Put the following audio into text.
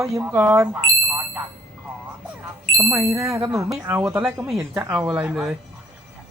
ยืมก่อน ทำไมนะก็หนูไม่เอาตอนแรกก็ไม่เห็นจะเอาอะไรเลย